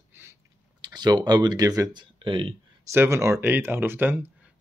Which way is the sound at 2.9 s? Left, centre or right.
Right.